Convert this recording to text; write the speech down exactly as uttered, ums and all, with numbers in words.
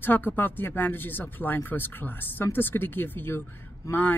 Talk about the advantages of flying first class. So I'm just going to give you my